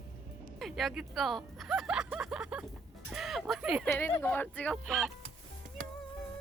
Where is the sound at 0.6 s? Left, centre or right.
Centre.